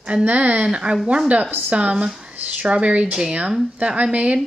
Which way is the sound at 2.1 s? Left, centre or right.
Centre.